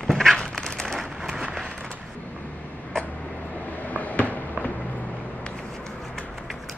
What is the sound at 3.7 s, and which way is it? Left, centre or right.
Fireworks, left.